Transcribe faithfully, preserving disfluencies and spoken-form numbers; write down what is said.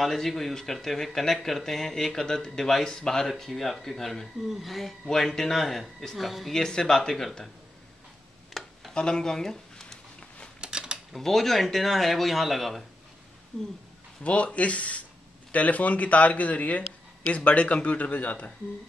Technology को use करते हुए कनेक्ट करते हैं। एक अदद डिवाइस बाहर रखी हुई है आपके घर में, वो एंटीना है इसका, ये इससे बातें करता है। कलम कहाँ गया? वो जो एंटीना है वो यहाँ लगा हुआ है, वो इस टेलीफोन की तार के ज़रिए इस बड़े कंप्यूटर पे जाता है।